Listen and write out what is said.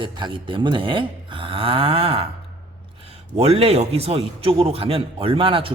세타기 때문에 원래 여기서 이쪽으로 가면 얼마나